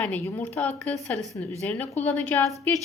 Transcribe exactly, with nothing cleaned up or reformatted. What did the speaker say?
Yumurta akı, sarısını üzerine kullanacağız. Bir